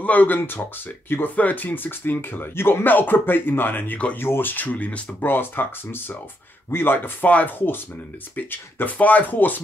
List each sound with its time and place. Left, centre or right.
0.0 s speech: left